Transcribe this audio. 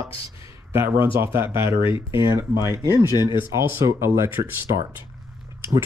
That runs off that battery, and my engine is also electric start, which